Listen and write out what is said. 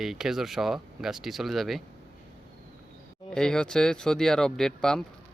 এই খেজুর সহ গাছটি চলে যাবে। এই হচ্ছে সৌদি আরব ডেট পাম্প।